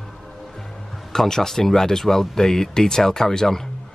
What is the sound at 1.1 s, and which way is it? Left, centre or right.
Speech, centre.